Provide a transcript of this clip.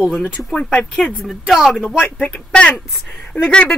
And the 2.5 kids and the dog and the white picket fence and the great big